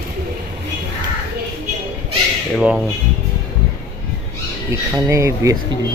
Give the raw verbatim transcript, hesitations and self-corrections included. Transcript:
এবং এখানে বেশ কিছু।